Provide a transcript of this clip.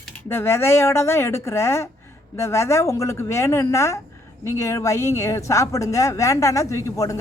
இந்த விதையோட தான் எடுக்கிறேன். இந்த விதை உங்களுக்கு வேணும்னா நீங்கள் வையுங்க, சாப்பிடுங்க. வேண்டான்னா தூக்கி போடுங்க.